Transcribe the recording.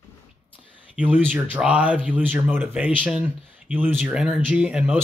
You lose your drive, you lose your motivation, you lose your energy, and most